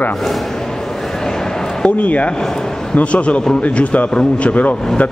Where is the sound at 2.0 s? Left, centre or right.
Left.